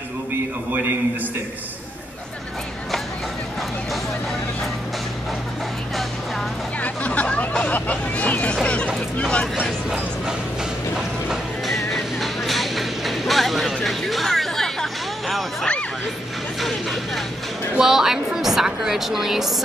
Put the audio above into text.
Will be avoiding the sticks. Well, I'm from Sac originally, so.